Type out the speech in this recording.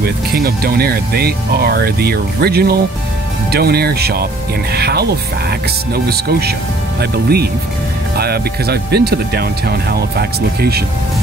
With King of Donair. They are the original Donair shop in Halifax, Nova Scotia, I believe, because I've been to the downtown Halifax location.